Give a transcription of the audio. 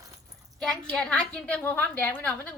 แกงเขียดหากินแต่หัวหอมแดงพี่น้องมันต้อง